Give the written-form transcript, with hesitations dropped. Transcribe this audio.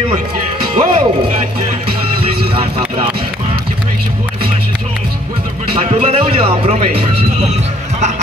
Wow! Tak tohle neudělám, promiň.